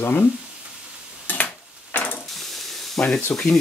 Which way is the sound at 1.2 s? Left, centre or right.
Left.